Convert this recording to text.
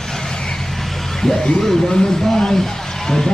Yep, he is on the by.